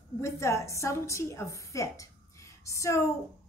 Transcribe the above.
With the subtlety of fit. So